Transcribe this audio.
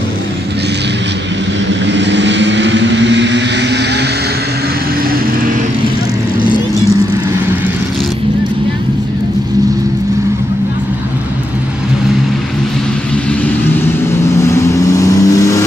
(no speech)